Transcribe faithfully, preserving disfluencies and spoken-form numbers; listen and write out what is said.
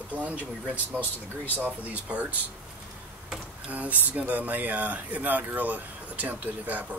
The plunge, and we rinsed most of the grease off of these parts. Uh, this is going to be my uh, inaugural attempt at evapor.